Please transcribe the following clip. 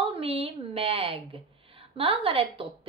Me Meg. マーガレットっ